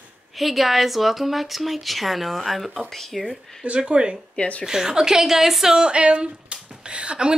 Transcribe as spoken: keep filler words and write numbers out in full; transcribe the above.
Hey guys, welcome back to my channel. I'm up here. It's recording. Yes, recording. Okay guys, so um, I'm gonna